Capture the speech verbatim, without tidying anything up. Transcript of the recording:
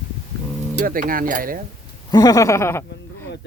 เชื่อแต่งานใหญ่แล้ว มันรั่ว